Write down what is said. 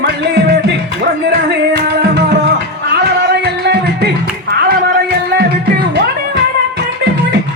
மல்லி வேட்டி உறங்குறது ஆலமரம், ஆலமரம் எல்லாம் விட்டு, ஆலமரம் எல்லாம் விட்டு ஓடி வர.